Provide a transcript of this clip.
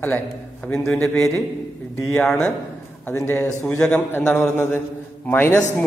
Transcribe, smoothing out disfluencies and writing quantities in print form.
അല്ലെ? ആ ബിന്ദുവിന്റെ പേര് ഡി ആണ്. അതിന്റെ സൂചകം എന്താണ് പറയുന്നത്? -3.